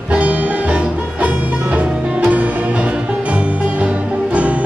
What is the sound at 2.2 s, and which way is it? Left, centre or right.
Music, right.